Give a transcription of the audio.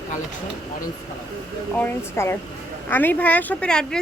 Collection orange colour. Orange colour. আমি ভাইয়া শপের অ্যাড্রেস।